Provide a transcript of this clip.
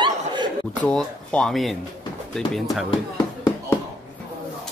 捕捉画面这边才会。